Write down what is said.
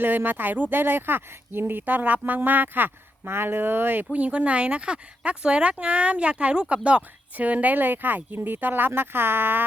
เลยมาถ่ายรูปได้เลยค่ะ ยินดีต้อนรับมากๆค่ะ มาเลย ผู้หญิงคนไหนนะคะ รักสวยรักงามอยากถ่ายรูปกับดอกเชิญได้เลยค่ะ ยินดีต้อนรับนะคะ